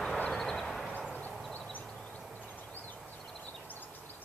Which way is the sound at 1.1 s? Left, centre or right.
Left.